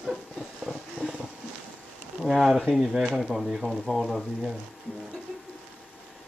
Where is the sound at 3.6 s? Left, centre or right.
Centre.